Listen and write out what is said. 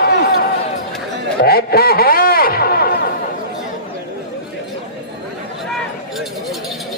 ఏకాహా!